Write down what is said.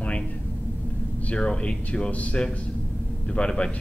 0.08206 divided by